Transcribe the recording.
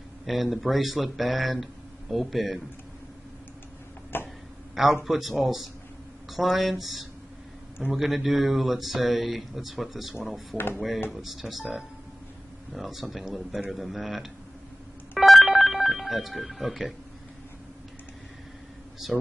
And the bracelet band open. Outputs all clients. And we're going to do, let's say, let's put this 104 wave. Let's test that. No, something a little better than that. That's good. Okay. So